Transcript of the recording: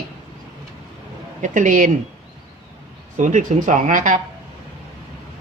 เอทิลีน 0.02 นะครับ